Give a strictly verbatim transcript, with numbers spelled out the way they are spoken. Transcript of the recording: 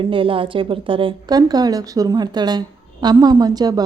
ಎಲ್ಲ ಆಚೆ ಬರ್ತಾರೆ. ಕನಕ ಅಳೋಕೆ ಶುರು ಮಾಡ್ತಾಳೆ. ಅಮ್ಮ ಮಂಜ.